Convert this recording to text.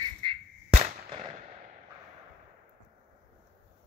(no speech)